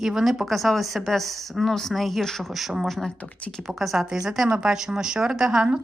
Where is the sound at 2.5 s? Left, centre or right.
Centre.